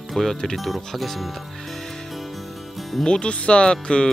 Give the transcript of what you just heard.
보여드리도록 하겠습니다. 모두싹 그